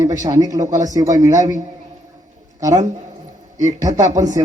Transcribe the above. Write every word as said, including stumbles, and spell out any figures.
पेक्षा अनेक लोकांना सेवा मिळावी, कारण एकटं तर आपण सेवा.